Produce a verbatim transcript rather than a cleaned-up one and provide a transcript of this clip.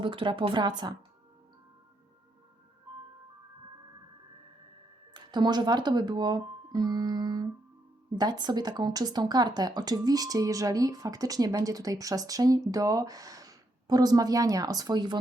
Która powraca. To może warto by było mm, dać sobie taką czystą kartę. Oczywiście, jeżeli faktycznie będzie tutaj przestrzeń do porozmawiania o swoich